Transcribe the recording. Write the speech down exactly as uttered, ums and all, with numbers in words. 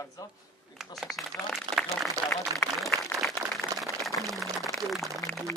Bardzo. Proszę księdza. Gromkie brawa, dziękuję.